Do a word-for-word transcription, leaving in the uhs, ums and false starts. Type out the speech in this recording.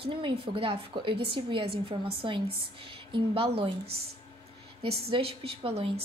Aqui no meu infográfico, eu distribuí as informações em balões. Nesses dois tipos de balões.